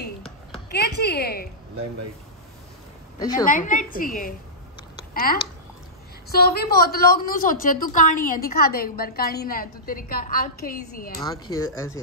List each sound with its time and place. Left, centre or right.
0.7 s a woman's voice: left
3.2 s a woman's voice: centre
3.4 s a woman's voice: left
11.2 s speech: centre